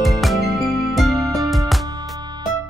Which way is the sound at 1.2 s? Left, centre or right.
Right.